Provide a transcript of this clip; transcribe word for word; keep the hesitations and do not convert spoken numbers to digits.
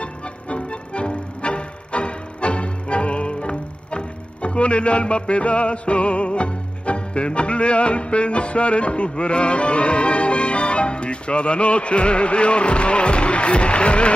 Hoy, con el alma a pedazos, temblé al pensar en tus brazos y cada noche de horror grité.